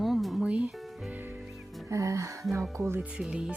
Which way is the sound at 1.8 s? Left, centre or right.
Right.